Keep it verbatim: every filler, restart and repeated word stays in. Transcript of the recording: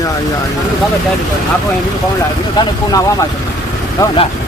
ရရ မင်းတို့ဘာပဲတဲတယ်ငါခေါ်ရင်မင်းတို့ကောင်းလာမင်းတို့ကတော့ကိုနာဝါမှာဆိုနော်လာ။